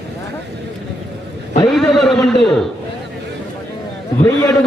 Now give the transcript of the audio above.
ఐదవ రౌండ్ 1000 అడుగుల.